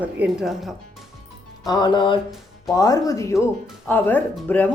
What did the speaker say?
என்றாராம். ஆனால் பார்வதியோ அவர்.